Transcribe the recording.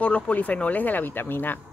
Por los polifenoles de la vitamina